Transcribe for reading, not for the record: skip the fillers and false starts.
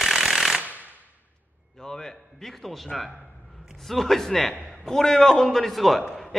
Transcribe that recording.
やべえ、びくともしない。すごいですね。これは本当にすごい。